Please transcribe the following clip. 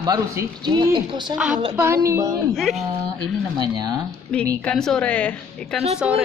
Baru sih. Apa nih? Ini namanya ikan sore. Ikan sore.